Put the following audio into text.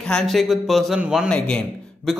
Handshake with person 1 again.